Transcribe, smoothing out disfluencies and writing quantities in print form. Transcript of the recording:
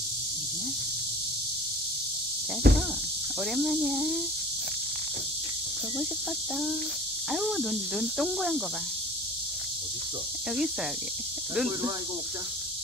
됐어. 오랜만이야. 보고 싶었다. 아유, 눈 동그란 거 봐. 어딨어? 여기 있어, 여기. 눈, 이리 와, 이거 먹자.